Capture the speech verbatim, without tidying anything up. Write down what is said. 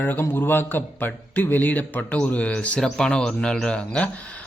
கழகம் உருவாக்கப்பட்டு வெளியிடப்பட்ட ஒரு சிறப்பான ஒரு நாள்றாங்க.